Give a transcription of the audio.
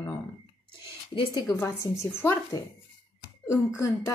Om. Ideea este că v-ați simțit foarte încântat.